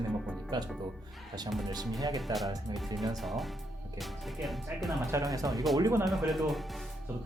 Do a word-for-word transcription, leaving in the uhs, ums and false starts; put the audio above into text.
거 보니까 저도 다시 한번 열심히 해야겠다라는 생각이 들면서 이렇게 짧게, 짧게나마 촬영해서 이거 올리고 나면 그래도 저도.